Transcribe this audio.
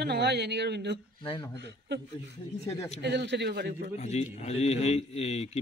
নহয়, এনেকে আৰু পিন্ধো। নাই, নহয় দে। এই চাইডে আছে। এইডাল উঠাই দিব পাৰি ওপৰত। আজি সেই এই কি।